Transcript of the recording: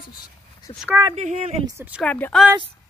Subscribe to him and subscribe to us.